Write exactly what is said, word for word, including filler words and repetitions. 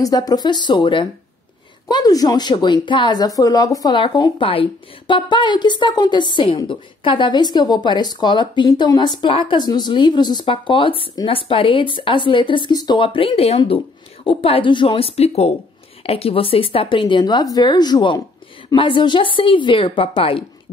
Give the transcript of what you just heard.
Da professora. Quando João chegou em casa, foi logo falar com o pai. Papai, o que está acontecendo? Cada vez que eu vou para a escola, pintam nas placas, nos livros, nos pacotes, nas paredes, as letras que estou aprendendo. O pai do João explicou. É que você está aprendendo a ver, João. Mas eu já sei ver, papai.